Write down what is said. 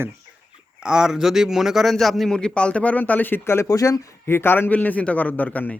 আর যদি মনে করেন যে আপনি মুরগি পালতে পারবেন, তাহলে শীতকালে পোষেন, কারেন্ট বিল নিয়ে চিন্তা করার দরকার নেই।